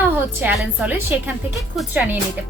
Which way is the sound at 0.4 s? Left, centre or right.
Centre.